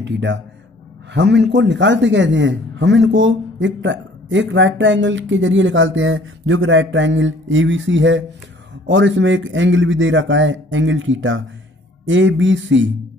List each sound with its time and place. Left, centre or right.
0.0 s a man's voice: right